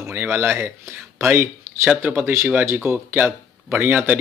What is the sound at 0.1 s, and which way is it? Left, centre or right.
A man's voice, right.